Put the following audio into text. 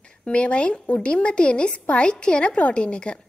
මේවයින් උඩින්ම තියෙන ස්පයික් කියන ප්‍රෝටීන් එක.